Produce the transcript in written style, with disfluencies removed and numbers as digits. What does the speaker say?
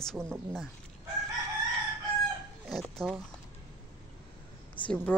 Sunog na. Eto. Si Bro.